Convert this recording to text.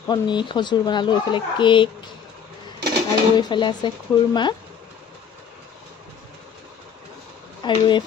কণী খজুৰ বনালোঁ, এইফালে কেক আৰু এইফালে আছে খুৰমা আৰু।